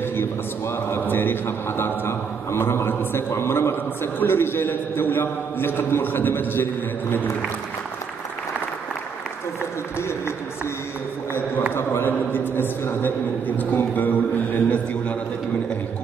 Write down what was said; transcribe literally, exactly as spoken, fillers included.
باسوارها، بتاريخها، بحضارتها، عمرها ما غتنساك وعمرها ما غتنسى كل رجالات الدولة اللي قدموا الخدمات الجليلة لهذه المدينة. التوفيق الكبير لكم سي فؤاد، واعتبروا على مدينة اسفي راه دائما مدينتكم، الناس ديالها راه دائما أهلكم.